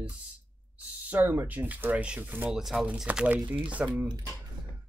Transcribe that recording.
There's so much inspiration from all the talented ladies. I'm